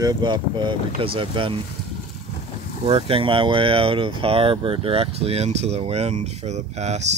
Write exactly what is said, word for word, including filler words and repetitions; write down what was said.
Jib up uh, because I've been working my way out of harbor directly into the wind for the past.